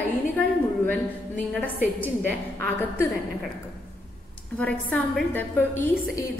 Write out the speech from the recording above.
ലൈനുകൾ മുഴുവൻ നിങ്ങളുടെ സെറ്റിന്റെ അകത്ത് തന്നെ കിടക്കും. ഫോർ എക്സാമ്പിൾ, ഇപ്പോൾ ഈ